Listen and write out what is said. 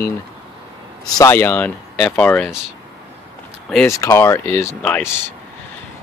Scion FRS. This car is nice.